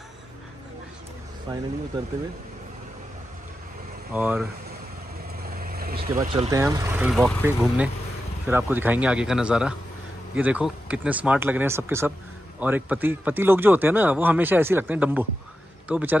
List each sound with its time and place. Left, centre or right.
1.5 s speech: centre
4.1 s speech: centre
5.5 s vehicle: right
6.2 s speech: centre